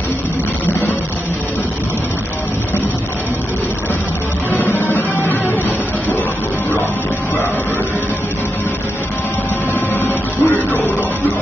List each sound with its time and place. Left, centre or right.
4.5 s music: left
10.0 s music: left